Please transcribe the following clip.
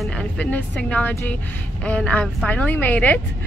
And fitness technology, and I finally made it.